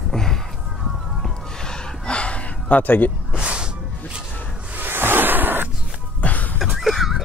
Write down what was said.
I'll take it.